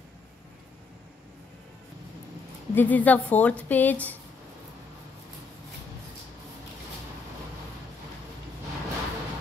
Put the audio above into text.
This is the fourth page.